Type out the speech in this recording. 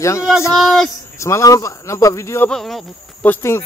Yang ya guys. Semalam nampak video apa posting.